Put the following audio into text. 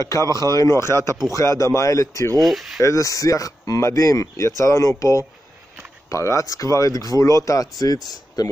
עקב אחרינו, אחרי התפוחי האדמה האלה, תראו איזה שיח מדהים יצא לנו פה. פרץ כבר את גבולות העציץ. אתם